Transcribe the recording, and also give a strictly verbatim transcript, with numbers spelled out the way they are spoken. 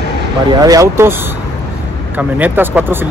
Variedad de autos, camionetas, cuatro cilindros.